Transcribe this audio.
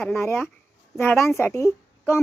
करणाऱ्या झाडांसाठी.